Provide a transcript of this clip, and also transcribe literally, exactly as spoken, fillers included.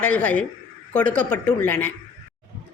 பாடல்கள் கொடுக்கப்பட்டுள்ளன.